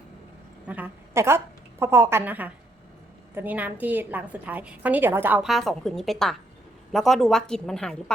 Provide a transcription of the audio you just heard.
นะคะ แต่ก็พอๆกันนะคะ ตัวนี้น้ำที่ล้างสุดท้าย คราวนี้เดี๋ยวเราจะเอาผ้าสองผืนนี้ไปตาก แล้วก็ดูว่ากลิ่นมันหายหรือเปล่า